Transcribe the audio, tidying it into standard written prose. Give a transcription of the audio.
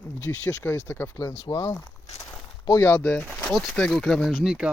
Gdzie ścieżka jest taka wklęsła. Pojadę od tego krawężnika.